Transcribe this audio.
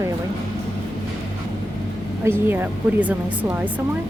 Гривень. Є порізаний слайсами.